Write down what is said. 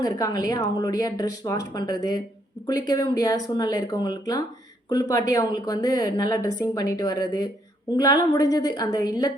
இருக்காங்க இல்லையா, அவங்களுடைய ட்ரெஸ் வாஷ் பண்ணுறது, குளிக்கவே முடியாத சூழ்நிலை இருக்கவங்களுக்குலாம் குளிப்பாட்டி அவங்களுக்கு வந்து நல்லா ட்ரெஸ்ஸிங் பண்ணிட்டு வர்றது, உங்களால் முடிஞ்சது அந்த இல்ல.